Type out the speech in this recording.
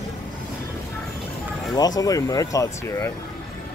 Lots of like Mercots here, right?